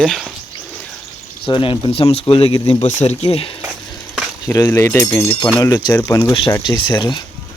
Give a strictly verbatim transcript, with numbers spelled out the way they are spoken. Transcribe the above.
So నేను ప్రిన్సమ్మ school దగ్గర దింపేసరికి ఈరోజు లేట్ అయిపోయింది. పనులు వచ్చారు, పని కూడా స్టార్ట్ చేశారు.